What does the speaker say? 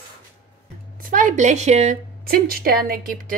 Zwei Bleche Zimtsterne gibt